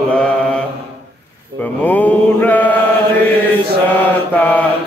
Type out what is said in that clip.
Pemuda desa tak.